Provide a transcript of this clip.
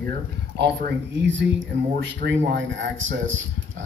Here, offering easy and more streamlined access.